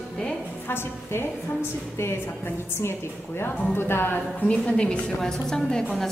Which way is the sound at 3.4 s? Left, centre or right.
Left.